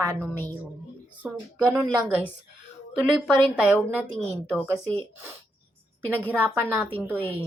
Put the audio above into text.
Paano mayroon. So, ganun lang guys. Tuloy pa rin tayo, huwag natin to kasi pinaghirapan natin to eh.